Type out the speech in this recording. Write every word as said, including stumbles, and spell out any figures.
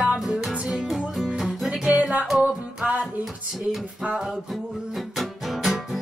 Gamle ting ud, men det gælder åbenbart ikke ting fra Gud.